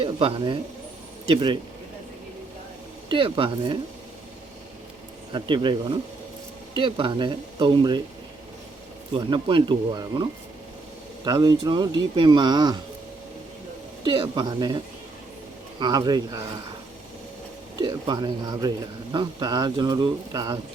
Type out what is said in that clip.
အပါနဲ့1 break 1အပါနဲ့1 break ပေါ့နော်1အပါနဲ့3 break သူက2 point တိုးသွားတာပေါ့နော်ဒါဆိုရင်ကျွန်တော်တို့ဒီပင်မှာ1အပါနဲ့5 break လား1အပါနဲ့5 break လားနော်ဒါကကျွန်တော်တို့ဒါ။